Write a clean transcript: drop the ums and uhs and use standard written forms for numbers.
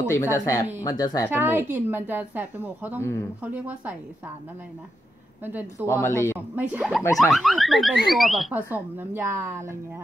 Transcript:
กติมันจะแสบมันจะแสบใช่ จมูก กลิ่นมันจะแสบจมูกเขาต้องเขาเรียกว่าใส่สารอะไรนะ มันเป็นตัว ฟอร์มาลีน ผสมไม่ใช่ ไม่ใช่ มันเป็นตัวแบบผสมน้ำยาอะไรเงี้ย